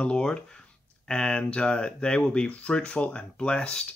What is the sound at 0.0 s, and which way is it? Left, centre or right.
Speech, centre.